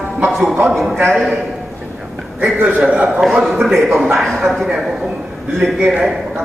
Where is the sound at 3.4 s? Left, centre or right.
Centre.